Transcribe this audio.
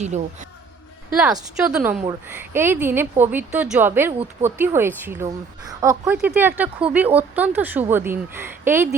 Last 14 নম্বর, এই দিনে পবিত্র যবের উৎপত্তি হয়েছিল। অক্ষয় তিথি একটা খুবই অত্যন্ত শুভ দিন। এই।